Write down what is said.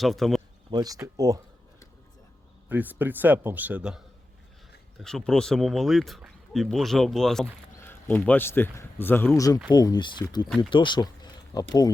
Автомобіль. Бачите, о, з прицепом ще, да. Так що просимо молитв і Божого благословення. Вон, бачите, загружен повністю. Тут не то, що, а повністю.